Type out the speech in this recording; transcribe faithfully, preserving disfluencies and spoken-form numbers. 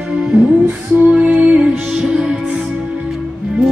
Услышать.